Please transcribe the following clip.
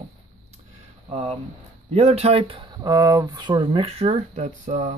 The other type of sort of mixture that's